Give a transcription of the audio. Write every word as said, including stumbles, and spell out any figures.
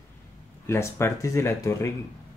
Las partes de la torre.